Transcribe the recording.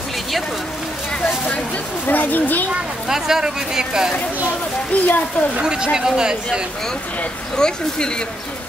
Нету? На один день. Назарова Вика. И я тоже. Курочкина Настя. Крохин Филипп.